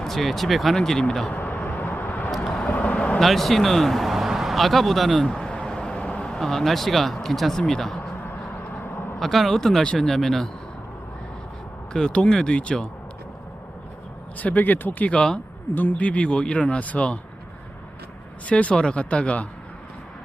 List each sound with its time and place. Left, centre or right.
0.0 s speech: centre
0.8 s speech: centre
1.3 s a sound: left
1.7 s vehicle: left
2.6 s vehicle: left
3.2 s speech: centre
5.3 s vehicle: centre
6.3 s speech: centre
9.1 s speech: centre
11.9 s a man's voice: centre
14.3 s a man's voice: left
18.4 s a man's voice: left